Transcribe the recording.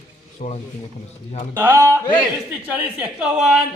16 3 19. 10, 20, 30, 40, 51.